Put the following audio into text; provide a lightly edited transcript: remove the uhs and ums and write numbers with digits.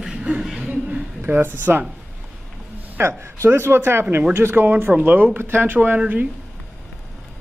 Okay, that's the sun. Yeah, so this is what's happening. We're just going from low potential energy.